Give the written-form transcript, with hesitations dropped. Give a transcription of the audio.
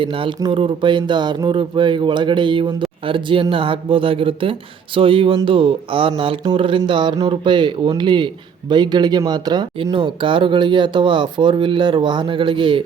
400 ರೂಪಾಯಿಯಿಂದ 600 ರೂಪಾಯಿ ಒಳಗಡೆ ಈ ಒಂದು ಅರ್ಜಿಯನ್ನು ಹಾಕ್ಬೋದಾಗಿರುತ್ತೆ. ಸೊ ಈ ಒಂದು 400ರಿಂದ 600 ರೂಪಾಯಿ ಓನ್ಲಿ ಬೈಕ್ಗಳಿಗೆ ಮಾತ್ರ. ಇನ್ನು ಕಾರುಗಳಿಗೆ ಅಥವಾ ಫೋರ್ ವೀಲರ್ ವಾಹನಗಳಿಗೆ.